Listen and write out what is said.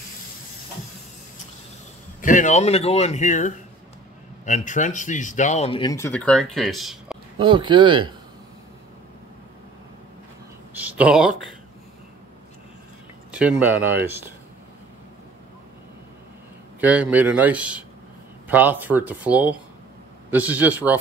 Okay, now I'm gonna go in here and trench these down into the crankcase. Okay. Stock, Tinmanized. Okay, made a nice path for it to flow. This is just rough.